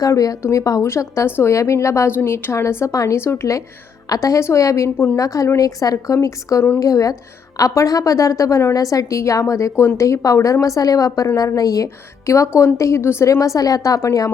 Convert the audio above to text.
काढूया. तुम्ही पाहू शकता सोयाबीनला बाजूनी छान असं पाणी सुटलंय. आता हे सोयाबीन पुन्हा खालून एकसारखं मिक्स करून घेऊयात. आपण हा पदार्थ बनवण्यासाठी यामध्ये कोणतेही पावडर मसाले वापरणार नाहीये किंवा कोणतेही दुसरे मसाले आता आपण.